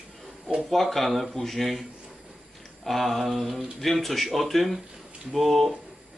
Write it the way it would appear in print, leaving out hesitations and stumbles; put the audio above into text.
Opłakane później. A wiem coś o tym, bo